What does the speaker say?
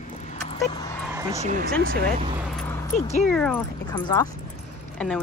Good. When she moves into it, good girl, it comes off. And then